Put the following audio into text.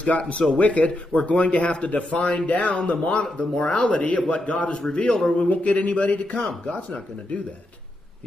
Gotten so wicked, we're going to have to define down the morality of what God has revealed, or we won't get anybody to come. God's not going to do that.